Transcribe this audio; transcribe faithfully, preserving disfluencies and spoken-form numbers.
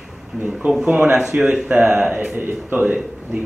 Bien, ¿cómo, cómo nació esta, esto de, de